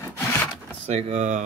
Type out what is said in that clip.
It's like